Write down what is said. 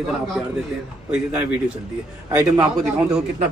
इतना आप प्यार देते हैं और इसी तरह वीडियो चलती है। आइटम मैं आपको दिखाऊं, देखो कितना।